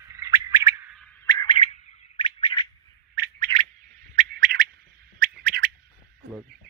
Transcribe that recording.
Close.